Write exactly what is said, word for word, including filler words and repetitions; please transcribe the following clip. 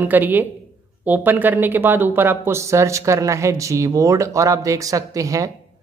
करिए। ओपन करने के बाद ऊपर आपको सर्च करना है जीबोर्ड और आप देख सकते हैं।